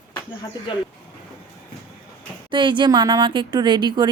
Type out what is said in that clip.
হাতে জল। তো এই যে মানামাকে একটু রেডি করে।